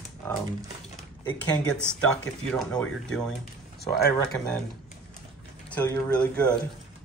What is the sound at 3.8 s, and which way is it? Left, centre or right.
Speech, left.